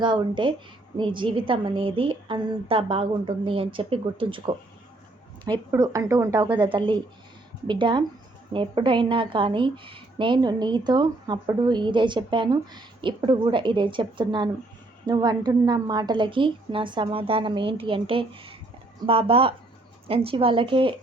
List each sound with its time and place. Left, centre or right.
0.0 s a woman's voice: centre